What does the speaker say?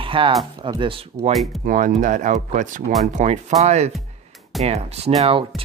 Half of this white one that outputs 1.5 amps. Now,